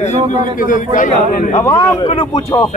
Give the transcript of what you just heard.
عوام کولوں پچھو۔